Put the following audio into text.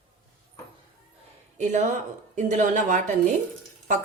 ఇలా ఇందులో ఉన్న వాటర్ని.